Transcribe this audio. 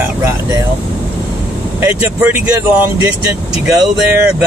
Right now. It's a pretty good long distance to go there, but